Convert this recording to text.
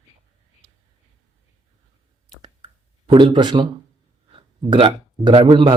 पुढील प्रश्न, ग्रामीण भागात.